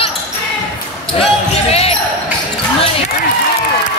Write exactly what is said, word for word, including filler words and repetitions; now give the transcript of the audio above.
Money.